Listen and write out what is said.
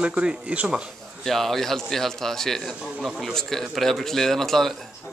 Leikur í sumar? Já, ég held að það sé nokkuð ljóst. Breiðabliksliðið er náttúrulega.